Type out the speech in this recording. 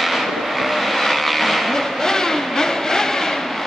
(no speech)